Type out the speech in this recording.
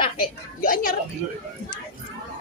Baaxee jo ñar.